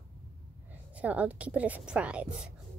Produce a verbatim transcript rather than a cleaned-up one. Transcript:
So I'll keep it a surprise.